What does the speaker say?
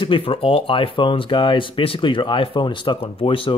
Basically for all iPhones, guys, basically your iPhone is stuck on VoiceOver.